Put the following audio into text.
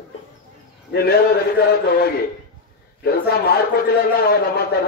ನೀವು ನೇರವಾಗಿ ಅಧಿಕಾರ ಹತ್ರ ಹೋಗಿ ಕೆಲಸ ಮಾಡ್ಕೊಟ್ಟಿಲ್ಲ ಅಂದ್ರೆ ನಮ್ಮ.